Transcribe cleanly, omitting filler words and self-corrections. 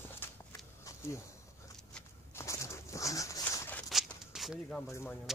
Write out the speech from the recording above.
Io. Che di gamba rimane.